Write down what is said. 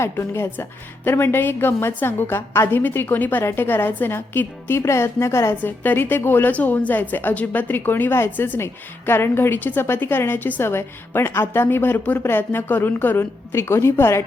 लाटून घ्यायचा. तर मंडळी, एक गंमत सांगू का? आधी मी त्रिकोणी पराठे करायचे ना, किती प्रयत्न करायचे तरी ते गोलच होऊन जायचे, अजिबात त्रिकोणी व्हायचेच नाही, कारण घडीची चपाती करण्याची सवय. पण आता मी भरपूर प्रयत्न करून करून त्रिकोणी पराठे.